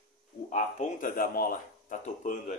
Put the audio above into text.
A ponta da mola tá topando.